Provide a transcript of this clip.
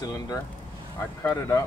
Cylinder. I cut it up.